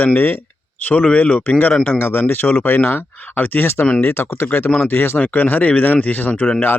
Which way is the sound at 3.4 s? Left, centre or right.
Left.